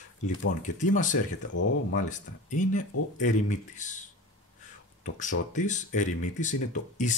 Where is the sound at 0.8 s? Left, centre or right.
Left.